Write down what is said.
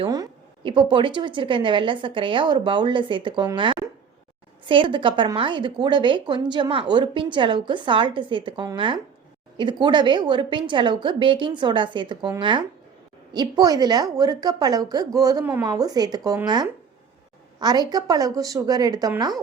இப்போ பொடிச்சு வச்சுருக்க இந்த வெள்ளை சர்க்கரையை ஒரு பவுலில் சேர்த்துக்கோங்க. சேர்த்ததுக்கப்புறமா இது கூடவே கொஞ்சமாக ஒரு பிஞ்ச் அளவுக்கு சால்ட்டு சேர்த்துக்கோங்க. இது கூடவே ஒரு பிஞ்ச் அளவுக்கு பேக்கிங் சோடா சேர்த்துக்கோங்க. இப்போ இதில் ஒரு கப் அளவுக்கு கோதுமை மாவு சேர்த்துக்கோங்க. அரை கப் அளவுக்கு சுகர் எடுத்தோம்னா